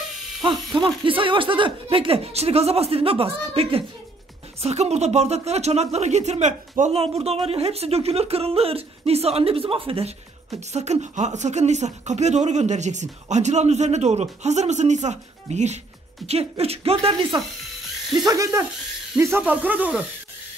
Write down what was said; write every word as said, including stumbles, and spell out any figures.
Ha tamam, Nisa yavaşladı. Bekle. Şimdi gaza bas dediğimde bas. Bekle. Sakın burada bardaklara çanaklara getirme. Vallahi burada var ya hepsi dökülür kırılır. Nisa anne bizi mahveder. Hadi sakın ha, sakın Nisa kapıya doğru göndereceksin. Angela'nın üzerine doğru. Hazır mısın Nisa? Bir, iki, üç. Gönder Nisa. Nisa gönder. Nisa balkona doğru.